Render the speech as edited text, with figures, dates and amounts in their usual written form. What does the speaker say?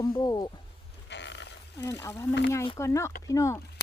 มโบ อันนั้นเอาไว้มันใหญ่ก่อนเนาะพี่น้อง